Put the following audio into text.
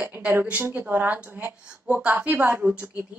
Interrogation के दौरान जो है वो काफी बार रो चुकी थी।